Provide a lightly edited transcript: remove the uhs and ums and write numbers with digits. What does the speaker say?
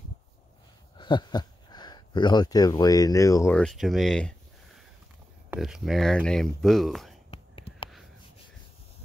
Relatively new horse to me, this mare named Boo.